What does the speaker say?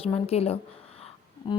केलं.